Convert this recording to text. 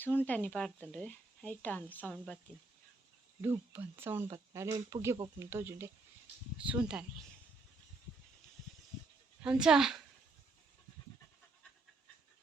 ಸೂಂಟನಿ ಪಾಡ್ದುಂಡು ಐಟ ಅಂದ್ ಸೌಂಡ್ ಬತ್ತೀನಿ, ಡೂಬ್ ಅಂತ ಸೌಂಡ್ ಬತ್ತೀನಿ. ಅಲ್ಲಿ ಪುಗ್ಗೆ ಪೋಪುಂಡು ತೋಜುಂಡೆ ಸೂಂಟನಿ ಅಂಚ.